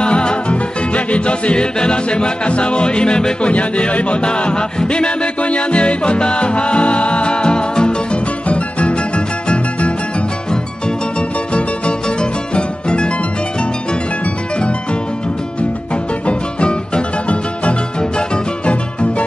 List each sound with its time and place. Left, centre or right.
0.0 s music: left
3.5 s music: left
11.1 s music: left
16.3 s music: left